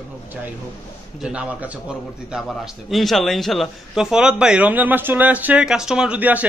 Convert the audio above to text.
হোক যাই হোক, যেন আমার কাছে পরবর্তীতে আবার আসতে পারে। ইনশাল্লাহ ইনশাল্লাহ। তো ফরহাদ ভাই, রমজান মাস চলে আসছে, কাস্টমার যদি আসে।